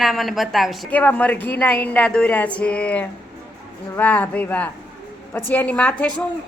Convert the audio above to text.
મને બતાવશે કેવા મરઘીના ઈંડા દોર્યા છે. વાહ ભાઈ વાહ. પછી એની માથે શું?